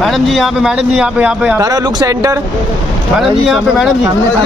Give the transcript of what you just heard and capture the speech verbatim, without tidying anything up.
Madam जी यहाँ पे, madam जी यहाँ पे, यहाँ पे, यहाँ पे। Tara look centre. Madam जी यहाँ पे, मैडम जी।